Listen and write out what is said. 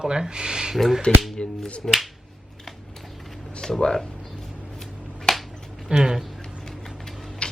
Neng cing jenisnya. Sabar.